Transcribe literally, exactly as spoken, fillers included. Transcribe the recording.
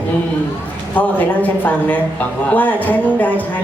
อืม พ่อเคยเล่าให้ฉันฟังนะ ฟังว่า ว่าฉันราชา